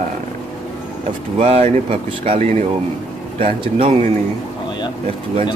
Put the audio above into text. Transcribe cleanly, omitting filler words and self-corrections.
F2 ini bagus sekali ini Om. Udah jenong ini. Oh ya. F2.